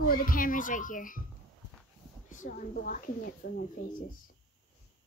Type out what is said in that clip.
Well, the camera's right here. So I'm blocking it from their faces.